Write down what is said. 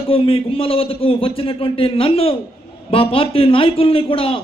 మీ గుమ్మల వద్దకు వచ్చినటువంటి నన్ను, మా పార్టీ నాయకుల్ని కూడా.